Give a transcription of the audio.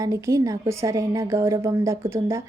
దానికి నాకు సరైన గౌరవం దక్కుతుందా?